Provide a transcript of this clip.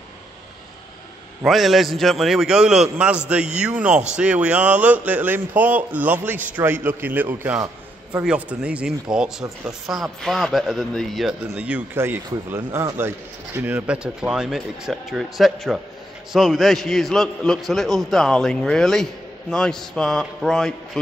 Right then, ladies and gentlemen, here we go. Look, Mazda Eunos. Here we are. Look, little import. Lovely straight looking little car. Very often these imports are far, far better than the UK equivalent, aren't they? Been in a better climate, etc., etc. So there she is. Look, looks a little darling, really. Nice, smart, bright, clean.